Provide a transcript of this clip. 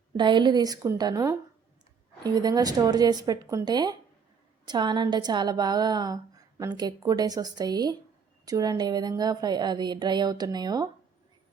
Daily తీసుకుంటాను. ఈ విధంగా స్టోర్ చేసి పెట్టుకుంటే చాలా అంటే చాలా బాగా మనకి ఎక్కువ డేస్ వస్తాయి. చూడండి ఏ విధంగా ఫ్రై అది డ్రై అవుతున్నాయో.